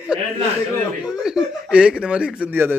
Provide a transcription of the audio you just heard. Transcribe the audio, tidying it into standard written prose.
एक ने रिएक्शन दिया था।